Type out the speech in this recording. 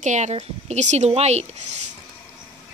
At her. You can see the white.